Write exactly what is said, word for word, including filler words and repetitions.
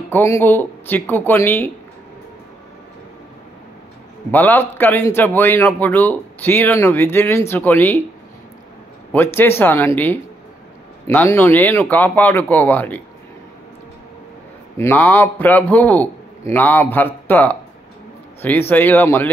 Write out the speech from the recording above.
కొంగు చిక్కుకొని బలాత్కరించబోయినప్పుడు చీరను విదిలించుకొని వచ్చేసానండి. నన్ను నేను కాపాడుకోవాలి. నా ప్రభువు నా భర్త శ్రీశైల మల్లి.